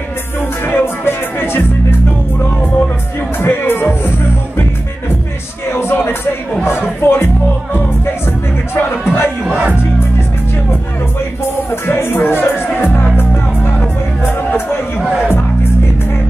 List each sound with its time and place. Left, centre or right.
0.7 s music: left
3.3 s music: left
5.7 s music: left
8.7 s music: left
11.7 s music: left